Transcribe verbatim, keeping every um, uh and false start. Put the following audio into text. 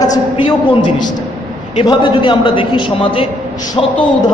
কাছে প্রিয় কোন জিনিসটা। এভাবে যদি আমরা দেখি সমাজে শত উদাহরণ।